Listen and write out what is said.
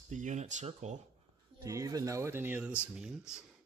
The unit circle. Do you even know what any of this means?